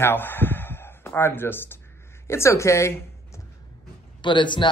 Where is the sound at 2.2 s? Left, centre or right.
Left.